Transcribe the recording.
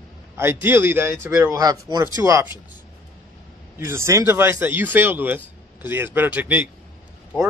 Ideally, that intubator will have one of two options. Use the same device that you failed with, because he has better technique, or